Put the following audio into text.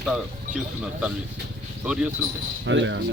చేస్తున్నారు సర్వీస్. ఎవరు చేస్తున్నారు?